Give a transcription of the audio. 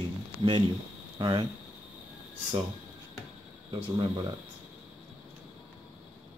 Menu. Alright, so just remember that.